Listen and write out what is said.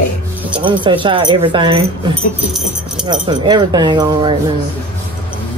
I'm gonna say try everything. Got some everything on right now.